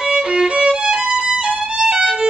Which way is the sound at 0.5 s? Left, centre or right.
Right.